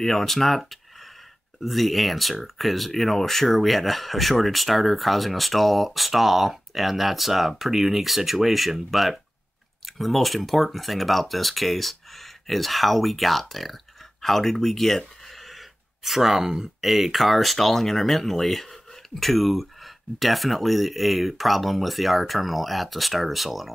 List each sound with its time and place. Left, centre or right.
0.0 s speech: centre